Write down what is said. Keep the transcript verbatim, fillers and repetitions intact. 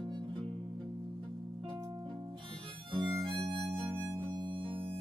(no speech)